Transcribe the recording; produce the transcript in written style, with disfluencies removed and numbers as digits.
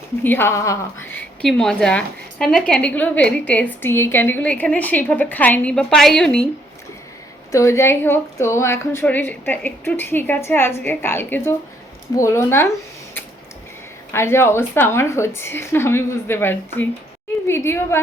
ইয়া কি মজা! না, ক্যান্ডিগুলো ভেরি টেস্টি। এই ক্যান্ডিগুলো এখানে সেইভাবে খাইনি বা পাইও নি। তো যাই হোক, তো এখন শরীরটা একটু ঠিক আছে আজকে, কালকে তো বলো না, আর যা অবস্থা আমার হচ্ছে আমি বুঝতে পারছি। এই ভিডিও।